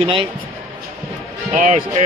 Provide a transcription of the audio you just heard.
Tonight. Ours.